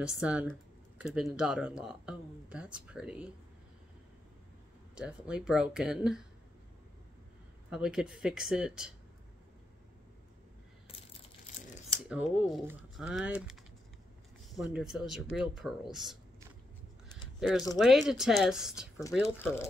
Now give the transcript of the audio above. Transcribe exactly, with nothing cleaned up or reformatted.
A son, could have been a daughter-in-law. Oh, that's pretty. Definitely broken. Probably could fix it. Let's see. Oh, I wonder if those are real pearls. There's a way to test for real pearls.